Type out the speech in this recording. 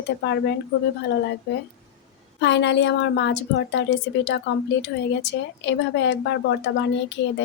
খেতে পারবেন, খুবই ভালো লাগবে। ফাইনালি আমার মাছ ভর্তার রেসিপিটা কমপ্লিট হয়ে গেছে। এভাবে একবার ভর্তা বানিয়ে খেয়ে।